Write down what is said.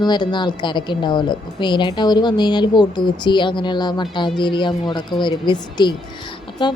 വരുന്ന ആൾക്കാരൊക്കെ ഉണ്ടാവുമല്ലോ. അപ്പോൾ മെയിനായിട്ട് അവർ വന്നു കഴിഞ്ഞാൽ ഫോർട്ട് കൊച്ചി അങ്ങനെയുള്ള മട്ടാഞ്ചേരി അങ്ങോട്ടൊക്കെ വരും, വിസിറ്റ് ചെയ്യും. അപ്പം.